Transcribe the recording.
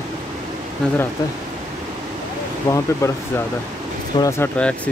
नज़र आता है, वहाँ पे बर्फ़ ज़्यादा है। थोड़ा सा ट्रैक।